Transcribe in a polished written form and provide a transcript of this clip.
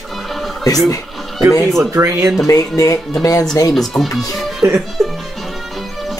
Goopy Le Grande. The man's name is Goopy.